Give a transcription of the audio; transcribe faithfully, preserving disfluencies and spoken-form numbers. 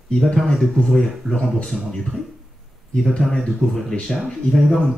Il va permettre de couvrir le remboursement du prêt, il va permettre de couvrir les charges, il va y avoir une